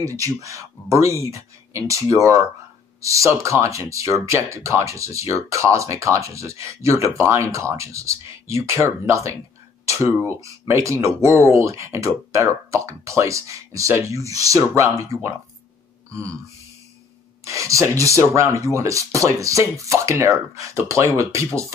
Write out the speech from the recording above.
That you breathe into your subconscious, your objective consciousness, your cosmic consciousness, your divine consciousness. You care nothing to making the world into a better fucking place. Instead, you sit around and you want to... Instead, you sit around and you want to play the same fucking narrative, to play with people's